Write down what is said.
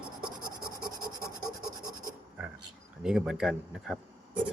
อันนี้ก็เหมือนกันนะครับ